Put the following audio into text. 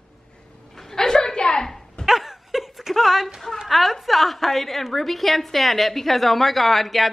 I'm Shark Dad. It's gone outside and Ruby can't stand it because, oh my God, Gabby.